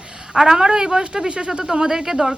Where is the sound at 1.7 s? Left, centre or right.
Centre.